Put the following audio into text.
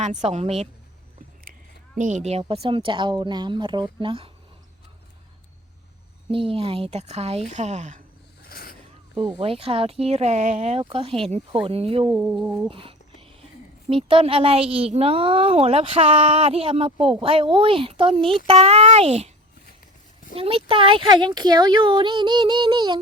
ณ2 เมตร นี่เดี๋ยวป้าส้มจะเอาน้ำมารดเนาะ นี่ไงตะไคร้ค่ะ ปลูกไว้คราวที่แล้วก็เห็นผลอยู่ มีต้นอะไรอีกเนาะโหระพาที่เอามาปลูกไว้อุ้ยต้นนี้ตาย ยังไม่ตายค่ะยังเขียวอยู่นี่นี่นี่นี่ยัง